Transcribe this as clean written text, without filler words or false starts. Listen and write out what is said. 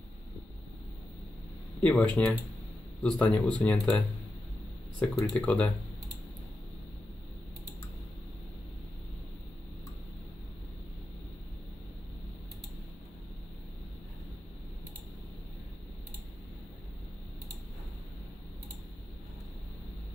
I właśnie zostanie usunięte security code.